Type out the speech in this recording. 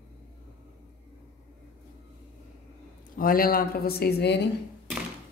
Olha lá pra vocês verem.